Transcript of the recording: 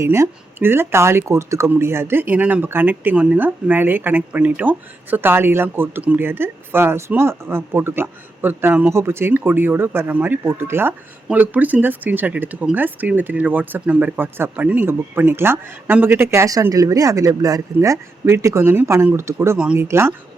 இதில் தாலி கோர்த்துக்க முடியாது, ஏன்னா நம்ம கனெக்டிங் வந்துங்க மேலேயே கனெக்ட் பண்ணிட்டோம். ஸோ தாலியெல்லாம் கோர்த்துக்க முடியாது, சும்மா போட்டுக்கலாம். ஒரு முகப்பு செயின் கொடியோடு வர்ற மாதிரி போட்டுக்கலாம். உங்களுக்கு பிடிச்சிருந்தா ஸ்க்ரீன்ஷாட் எடுத்துக்கோங்க. ஸ்க்ரீனில் தெரியுற வாட்ஸ்அப் நம்பருக்கு வாட்ஸ்அப் பண்ணி நீங்கள் புக் பண்ணிக்கலாம். நம்மக்கிட்ட cash on delivery அவைலபிளாக இருக்குங்க. வீட்டுக்கு வந்தோடனே பணம் கொடுத்து கூட வாங்கிக்கலாம்.